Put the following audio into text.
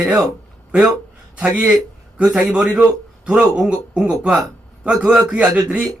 왜요? 자기 머리로 돌아온 것과 그와 그의 아들들이.